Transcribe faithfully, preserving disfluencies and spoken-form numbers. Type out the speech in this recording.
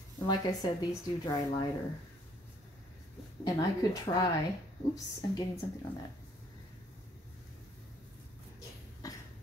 And like I said, these do dry lighter. And I could try, oops, I'm getting something on that.